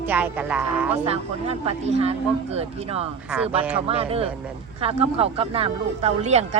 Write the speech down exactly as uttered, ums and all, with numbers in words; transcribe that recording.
จ่ายก็หลาย บ่สร้างผลงานปาฏิหาริย์บ่เกิดพี่น้อง ค่ะ ซื้อบัตรเข้ามาเด้อ แม่นแม่น ค่ากับข้าวกับน้ำลูกเต้าเลี้ยงกัน